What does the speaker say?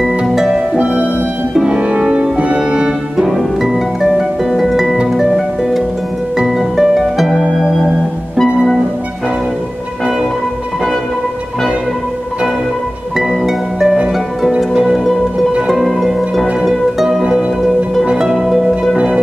(no speech)